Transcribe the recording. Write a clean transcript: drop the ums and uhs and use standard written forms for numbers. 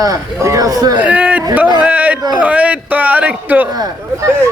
ঠিক আছে। এই তো, এই তো, এই তো, আরেকটু।